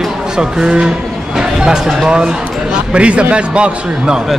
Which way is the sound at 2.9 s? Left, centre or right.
Right.